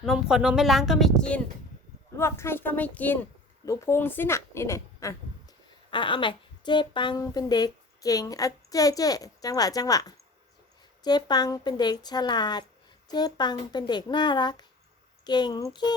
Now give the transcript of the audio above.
นมขวดนมไม่ล้างก็ไม่กิน ลวกให้ก็ไม่กิน ดูพุงสินะนี่เนี่ยอ่ะ อ่ะเอาใหม่ เจ๊ปังเป็นเด็กเก่งอ่ะเจ๊เจ๊จังหวะจังหวะ เจ๊ปังเป็นเด็กฉลาด เจ๊ปังเป็นเด็กน่ารัก เก่งเก่